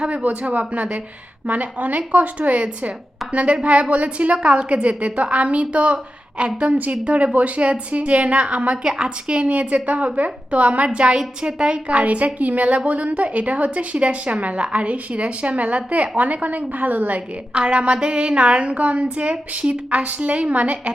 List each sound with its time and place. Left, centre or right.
0.1 s a woman's voice: right
11.9 s a woman's voice: right
17.2 s a woman's voice: right